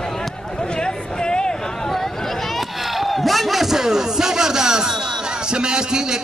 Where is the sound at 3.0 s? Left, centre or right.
Centre; by 4.8 s right.